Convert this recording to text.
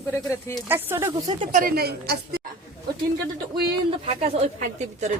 একশোটা গুছাইতে পারি নাই। আজকে ওই টিন কাটাটা ওই ফাঁকা আছে, ওই ফাঁক দিয়ে ভিতরে।